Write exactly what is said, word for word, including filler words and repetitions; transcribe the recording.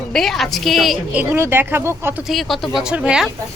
আজকে এগুলো দেখাবো কত থেকে কত বছর ভাইয়া?